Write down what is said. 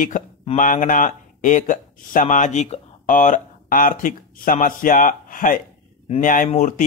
भीख मांगना एक सामाजिक और आर्थिक समस्या है। न्यायमूर्ति।